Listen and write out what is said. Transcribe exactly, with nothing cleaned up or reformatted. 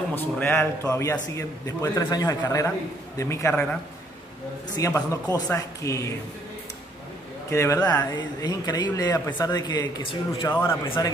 Como surreal, todavía siguen, después de tres años de carrera, de mi carrera, siguen pasando cosas que, que de verdad es, es increíble, a pesar de que, que soy un luchador, a pesar de